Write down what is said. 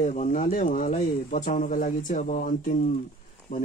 भन्नाले उहाँलाई बचाउनको लागि चाहिँ अब अन्तिम।